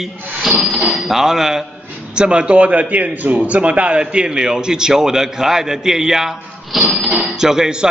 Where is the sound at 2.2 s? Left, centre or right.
Right.